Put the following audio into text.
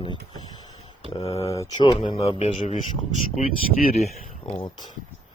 Чорний на бежевій шкірі. От.